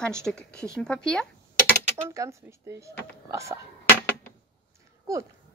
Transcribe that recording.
Ein Stück Küchenpapier. Und ganz wichtig, Wasser. Gut.